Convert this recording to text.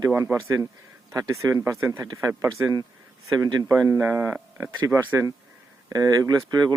1%, 37%, 35%, 17.3% এগুলো স্প্রে।